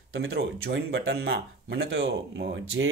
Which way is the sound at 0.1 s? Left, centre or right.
Right.